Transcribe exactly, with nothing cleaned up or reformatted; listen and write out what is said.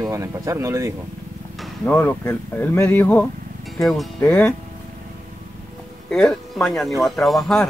Van a empachar, no le dijo. No, lo que él, él me dijo que usted, él mañana iba a trabajar.